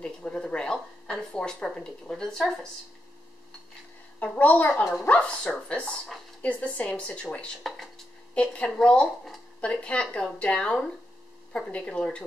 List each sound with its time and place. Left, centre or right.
0.0 s a sound: centre
4.2 s a woman's voice: centre
7.6 s dishes: centre
8.4 s speech: centre